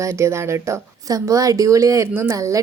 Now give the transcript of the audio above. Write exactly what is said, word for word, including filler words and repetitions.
മാറ്റിയതാണ് കേട്ടോ. സംഭവം അടിപൊളിയായിരുന്നു, നല്ല.